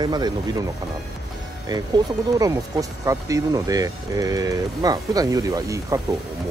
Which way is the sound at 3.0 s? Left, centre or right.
Centre.